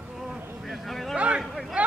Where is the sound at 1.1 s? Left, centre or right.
Right.